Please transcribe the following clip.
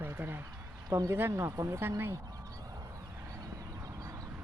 ข่อยก็ได้ ปล่องอยู่ทางนอก ปล่องอยู่ทางใน